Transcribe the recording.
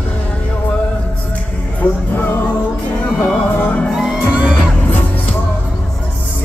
Many words for a broken heart.